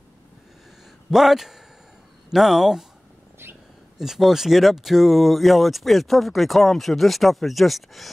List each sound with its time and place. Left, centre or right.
1.1 s speech: centre
4.0 s speech: centre